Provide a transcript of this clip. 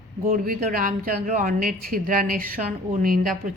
গর্বিত রামচন্দ্র অন্যের ছিদ্রান্বেষণ ও নিন্দা।